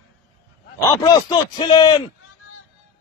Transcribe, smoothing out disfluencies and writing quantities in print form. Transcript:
অপ্রস্তুত ছিলেন।